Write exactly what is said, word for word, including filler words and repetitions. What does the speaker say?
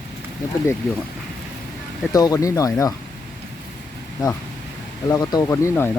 ยังเป็นเด็กอยู่ ให้โตกว่านี้หน่อยเนาะ เนาะ แล้วเราก็โตกว่านี้หน่อยเนาะ